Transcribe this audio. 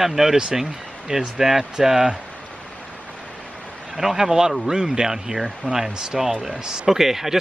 I'm noticing is that I don't have a lot of room down here when I install this. Okay, I just